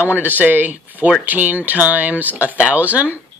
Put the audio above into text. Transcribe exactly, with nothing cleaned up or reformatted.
I wanted to say fourteen times a thousand.